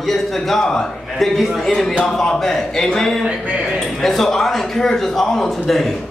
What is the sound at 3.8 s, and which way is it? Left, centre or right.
A man's voice, centre.